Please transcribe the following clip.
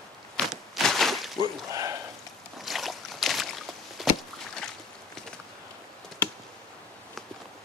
Whoa.